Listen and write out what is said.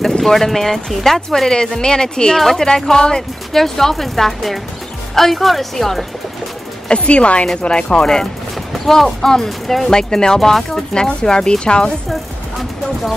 The Florida manatee. That's what it is, a manatee. No, what did I call it? There's dolphins back there. Oh, you called it a sea otter. A sea lion is what I called it. Well, there's like the mailbox that's next to our beach house. There's still dolphins.